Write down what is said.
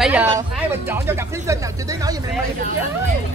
Bây giờ ai bình chọn cho cặp thí sinh nào? Chị Tí nói giùm em đi.